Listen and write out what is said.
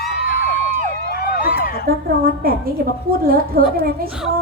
อากาศร้อนๆแบบนี้อย่ามาพูดเลอะเทอะได้ไหมไม่ชอบ